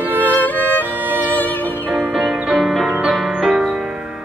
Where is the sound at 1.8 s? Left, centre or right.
Right.